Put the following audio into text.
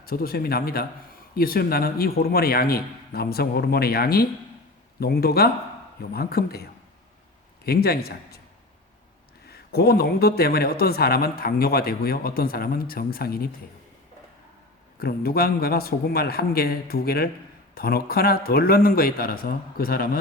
저도 수염이 납니다. 이 수염 나는 이 호르몬의 양이, 남성 호르몬의 양이 농도가 요만큼 돼요. 굉장히 작죠. 그 농도 때문에 어떤 사람은 당뇨가 되고요. 어떤 사람은 정상인이 돼요. 그럼 누군가가 소금을 한 개, 두 개를 더 넣거나 덜 넣는 거에 따라서 그 사람은